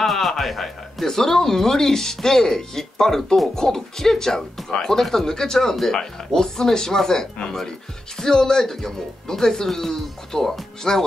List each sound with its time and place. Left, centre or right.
0.0 s a man's voice: centre
1.0 s speech: centre